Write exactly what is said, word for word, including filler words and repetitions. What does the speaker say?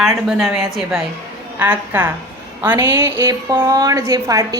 Card બનાવ્યા છે ભાઈ આખા, અને એ પણ જે ફાટી.